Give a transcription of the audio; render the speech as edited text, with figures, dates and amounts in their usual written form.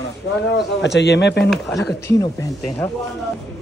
अच्छा ये मैं पहनूँ, हालांकि तीनों पहनते हैं।